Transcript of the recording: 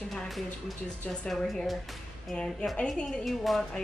Package, which is just over here. And you know, anything that you want, I